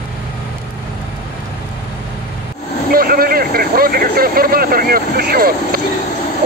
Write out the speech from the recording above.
Нужен электрик, вроде как трансформатор не отключен.